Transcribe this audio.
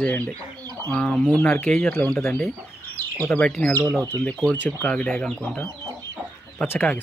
చేయండి. 3.5 కేజీ అట్లా ఉంటుందండి. కూత బట్టి నెల రోజులు అవుతుంది. కోడిచూపు కాకిడేగ అనుకుంటా, పచ్చకాకి.